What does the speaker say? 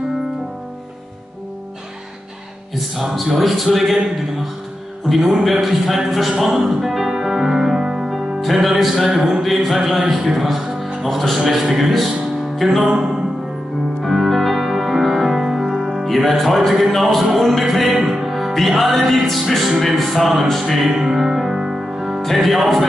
Jetzt haben sie euch zur Legende gemacht und in Unwirklichkeiten versponnen. Denn dann ist eine Wunde im Vergleich gebracht, noch das schlechte Gewissen genommen. Ihr werdet heute genauso unbequem wie alle, die zwischen den Fahnen stehen. Denn die Aufmerksamkeit